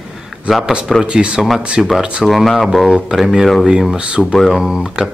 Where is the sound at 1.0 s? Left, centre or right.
Right.